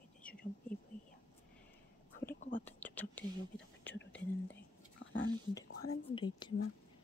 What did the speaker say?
이제 주변 PV야. 풀릴 것 같은 접착제 여기다 붙여도 되는데 안 하는 분도 있고 하는 분도 있지만.